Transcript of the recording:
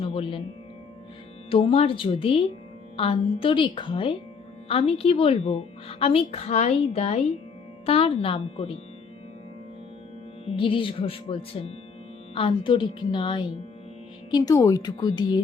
বললেন, তোমার যদি আন্তরিক হয় আমি কি বলবো, আমি খাই দাই তার নাম করি। গিরিশ ঘোষ বলছেন, আন্তরিক নাই, কিন্তু ওইটুকু দিয়ে।